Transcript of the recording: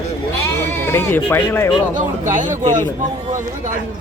கடைசி ஃபைனலாக எவ்வளோ அமௌண்ட் தெரியலங்க.